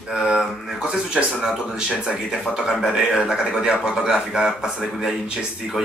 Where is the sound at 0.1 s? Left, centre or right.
Centre.